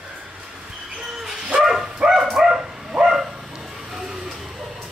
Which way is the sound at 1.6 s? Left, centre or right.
Centre.